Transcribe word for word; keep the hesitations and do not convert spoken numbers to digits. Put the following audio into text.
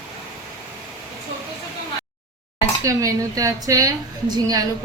ছোট ছোট। আজকে মেনুতে আছে ঝিঙে আলু।